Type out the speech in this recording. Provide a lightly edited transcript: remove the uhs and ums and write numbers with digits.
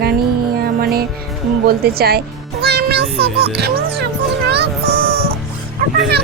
গানই মানে বলতে চাই। জামাই সেজে আমি হাজির হয়েছি। উপহার।